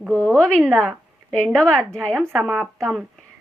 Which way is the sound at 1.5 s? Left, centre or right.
Centre.